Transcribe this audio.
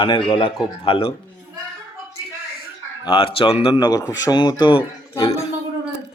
গানের গলা খুব ভালো। আর চন্দননগর খুব সম্ভবত। চন্দননগর।